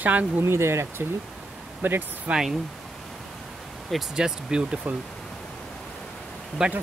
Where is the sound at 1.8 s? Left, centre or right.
Right.